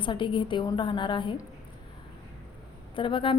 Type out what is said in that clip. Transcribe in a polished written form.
साठी घेते येऊन राहणार आहे. तर बघा.